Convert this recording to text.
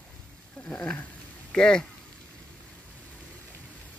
Oke.